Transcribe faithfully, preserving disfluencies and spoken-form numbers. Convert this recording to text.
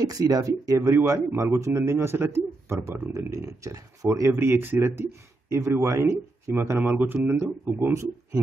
X dhaa fi every y maal gochuu hin dandeenyu? Asirratti barbaaduu hin dandeenyu jechuudha. For every x irratti every y hima kana maal gochuu hin danda'u? Dhugoomsuu hin.